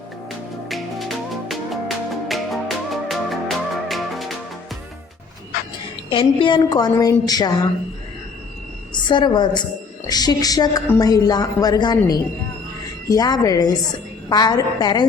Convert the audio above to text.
NPN कॉन्व्हेंटच्या सर्वच शिक्षक महिला वर्गांनी यावेळेस पॅरेंट्स.